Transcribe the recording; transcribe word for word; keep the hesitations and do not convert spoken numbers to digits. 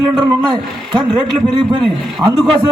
సిలిండర్లు ఉన్నాయి, కానీ రేట్లు పెరిగిపోయినాయి. అందుకోసం.